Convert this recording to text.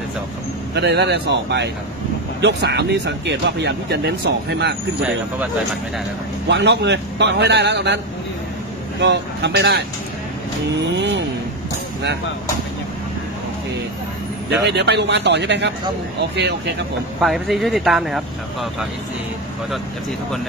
ศอกครับ ก็เลยได้แต่ศอกไป ยก3นี่สังเกตว่าพยายามที่จะเน้นศอกให้มากขึ้นกว่าเดิม ใช่ครับเพราะว่าต่อยหมัดไม่ได้แล้วครับ วางน็อกเลยต้องเอาให้ได้แล้วตอนนั้น ก็ทำไม่ได้ นะ โอเค เดี๋ยวไปโรงพยาบาลต่อใช่ไหมครับ ครับผม โอเคโอเคครับผม ฝาก FC ช่วยติดตามหน่อยครับ ครับก็ฝาก FC ขอโทษ FC ทุกคน